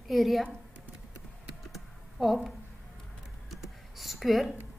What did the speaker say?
Area of square.